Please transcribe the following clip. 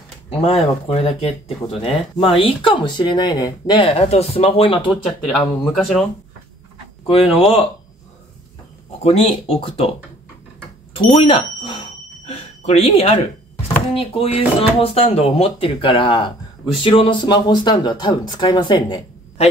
前はこれだけってことね。まあいいかもしれないね。で、あとスマホ今取っちゃってる。あ、もう昔のこういうのを、ここに置くと。遠いな。これ意味ある？普通にこういうスマホスタンドを持ってるから、後ろのスマホスタンドは多分使いませんね。はい。